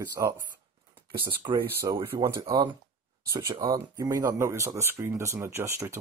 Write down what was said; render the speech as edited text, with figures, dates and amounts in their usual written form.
It's off, it's this grey, so if you want it on, switch it on. You may not notice that the screen doesn't adjust straight